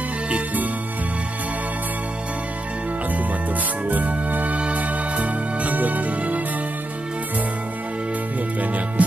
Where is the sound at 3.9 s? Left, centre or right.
Right.